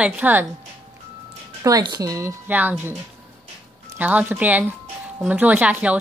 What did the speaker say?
称、对齐这样子。然后这边我们做一下修。